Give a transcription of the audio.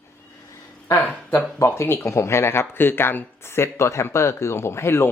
อ่ะจะบอกเทคนิคของผมให้นะครับ คือการเซตตัว tamper คือของผมให้ลง